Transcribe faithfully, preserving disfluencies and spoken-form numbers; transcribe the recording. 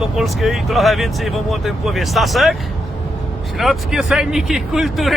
Polskiej. Trochę więcej wam o tym powie Stasek. Śląskie Sejmiki Kultury.